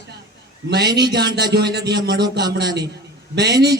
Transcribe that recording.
میں نہیں جاندا جو ایہناں دیاں منوکامنا نیں، میں نہیں۔